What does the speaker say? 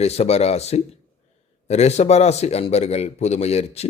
ரிஷபராசி. ரிஷபராசி அன்பர்கள் புது முயற்சி.